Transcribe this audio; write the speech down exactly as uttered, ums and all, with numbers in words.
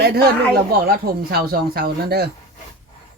ไอ้เทิดลูกเราบอกเราถมเสาสองเสานั่นเด้อ.